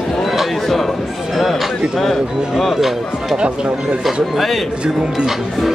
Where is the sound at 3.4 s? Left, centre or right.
Right.